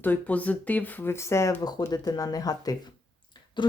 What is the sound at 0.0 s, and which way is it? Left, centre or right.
Speech, left.